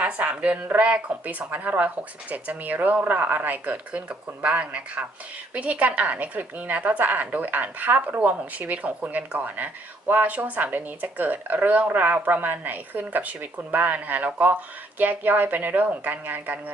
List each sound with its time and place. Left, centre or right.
0.0 s speech: centre